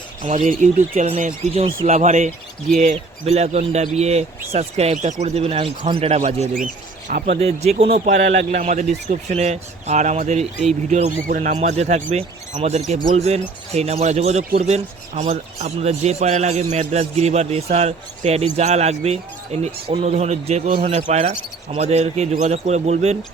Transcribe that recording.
আমাদের ইউটিউব চ্যানেলে পিজন্স লাভারে গিয়ে বেল আইকন দাবিয়ে সাবস্ক্রাইবটা করে দেবেন আর ঘন্টাটা বাজিয়ে দেবেন। আপনাদের যে কোনো পায়রা লাগলে আমাদের ডিসক্রিপশনে আর আমাদের এই ভিডিওর উপরে নাম্বার দিয়ে থাকবে, আমাদেরকে বলবেন, সেই নাম্বারে যোগাযোগ করবেন। আপনাদের যে পায়রা লাগে, ম্যাদ্রাস, গিরিবার, রেসার, ট্যাডি যা লাগবে, এমনি অন্য ধরনের যে কোনো ধরনের পায়রা আমাদেরকে যোগাযোগ করে বলবেন।